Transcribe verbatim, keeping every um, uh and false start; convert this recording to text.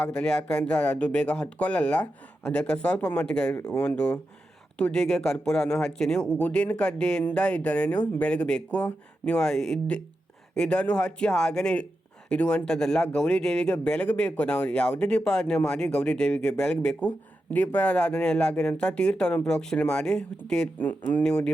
ಭಾಗದಲ್ಲಿ, ಯಾಕಂದರೆ ಅದು ಬೇಗ ಹತ್ಕೊಳ್ಳಲ್ಲ. ಅದಕ್ಕೆ ಸ್ವಲ್ಪ ಮಟ್ಟಿಗೆ ಒಂದು ತುದಿಗೆ ಕರ್ಪೂರವನ್ನು ಹಚ್ಚಿ ನೀವು ಊದಿನ ಕಡ್ಡಿಯಿಂದ ಇದನ್ನು ನೀವು ಬೆಳಗಬೇಕು. ನೀವು ಇದು ಇದನ್ನು ಹಚ್ಚಿ ಹಾಗೆಯೇ ಇರುವಂಥದ್ದಲ್ಲ, ಗೌರಿ ದೇವಿಗೆ ಬೆಳಗಬೇಕು. ನಾವು ಯಾವುದೇ ದೀಪಾರಾಧನೆ ಮಾಡಿ ಗೌರಿ ದೇವಿಗೆ ಬೆಳಗಬೇಕು. ದೀಪಾರಾಧನೆ ಎಲ್ಲ ಆಗಿದ ನಂತರ ತೀರ್ಥವನ್ನು ಪ್ರೋಕ್ಷಣೆ ಮಾಡಿ ತೀರ್ಥ ನೀವು.